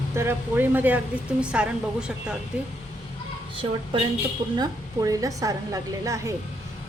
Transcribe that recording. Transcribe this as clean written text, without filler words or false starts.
तर पोळीमध्ये अगदीच तुम्ही सारण बघू शकता, अगदी शेवटपर्यंत पूर्ण पोळीला सारण लागलेलं आहे.